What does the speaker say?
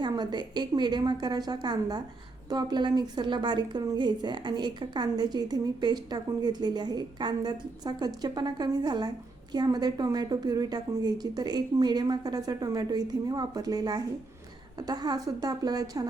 ह्यामध्ये एक मीडियम आकाराचा कांदा तो आपल्याला मिक्सरला बारीक करून घ्यायचा आहे आणि एका कांद्याची इथे मी पेस्ट टाकून घेतलेली आहे. कांद्याचा कच्चेपणा कमी झाला की ह्यामध्ये टोमॅटो प्युरी टाकून घ्यायची. तर एक मीडियम आकाराचा टोमॅटो इथे मी वापरलेला आहे. आता हा सुद्धा आपल्याला छान.